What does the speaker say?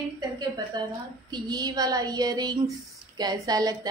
करके बताना कि ये वाला इयररिंग्स कैसा लगता।